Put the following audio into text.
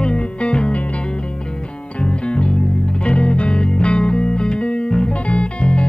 (no speech)